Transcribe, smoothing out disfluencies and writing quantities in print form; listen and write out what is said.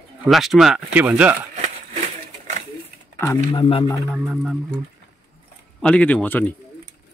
लास्टमा के भन्छ, आमामामामामामा, अलिकति होचो नि।